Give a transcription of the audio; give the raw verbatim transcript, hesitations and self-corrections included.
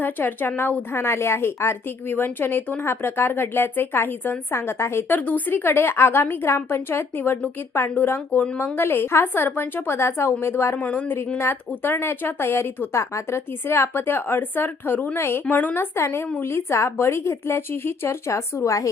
चर्चांना उधाण आले आहे. आर्थिक विवंचनेतून हा प्रकार घडल्याचे काही जण सांगत आहेत, तर दुसरीकडे आगामी ग्रामपंचायत निवडणुकीत पांडुरंग कोंडमंगले हा सरपंच पदाचा उमेदवार म्हणून रिंगणात उतरण्याच्या तयारीत होता. मात्र तिसरे अपत्य अडसर ठरू नये म्हणूनच त्याने मुलीचा बळी घेतल्याचीही चर्चा सुरू आहे.